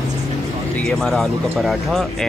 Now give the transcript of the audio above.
तो ये हमारा आलू का पराठा।